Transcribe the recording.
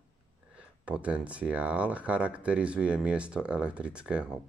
Potenciál charakterizuje miesto elektrického.